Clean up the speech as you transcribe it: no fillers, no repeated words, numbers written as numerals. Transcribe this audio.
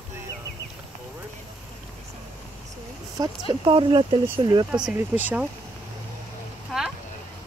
Vat 'n paar laat hulle so loop asseblief, Michelle. Huh?